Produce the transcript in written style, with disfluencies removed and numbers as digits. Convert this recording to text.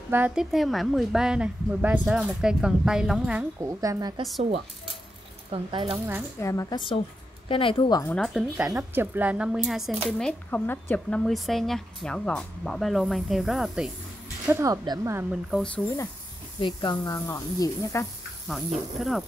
Và tiếp theo mã 13 này, 13 sẽ là một cây cần tay lóng ngắn của Gamakatsu ạ. Cần tay lóng ngắn Gamakatsu. Cây này thu gọn của nó tính cả nắp chụp là 52 cm, không nắp chụp 50 cm nha, nhỏ gọn, bỏ ba lô mang theo rất là tiện. Thích hợp để mà mình câu suối nè. Vì cần ngọn dịu nha các anh, ngọn dịu thích hợp.